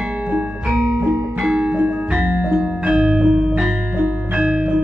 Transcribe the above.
(no speech)